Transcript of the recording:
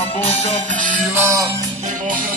Boca bílá, boca.